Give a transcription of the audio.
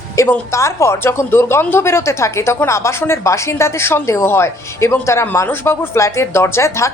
এবং তারপর যখন দুর্গন্ধ বেরোতে থাকে তখন আবাসনের বাসিন্দাদের সন্দেহ হয় এবং তারা মানসবাবুর ফ্ল্যাটের দরজায় ধাক্কা।